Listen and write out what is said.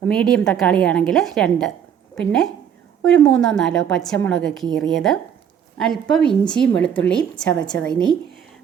Medium തക്കാളിയാണെങ്കിൽ 2. പിന്നെ ഒരു 3-4 പച്ചമുളക് കീറിയത്, അല്പം ഇഞ്ചിയും വെളുത്തുള്ളിയും ചതച്ചത്. ഇനി